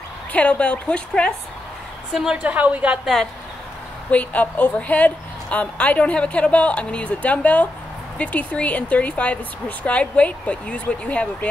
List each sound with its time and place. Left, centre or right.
0.3 s a woman's voice: centre
2.1 s a woman's voice: centre
4.1 s a woman's voice: centre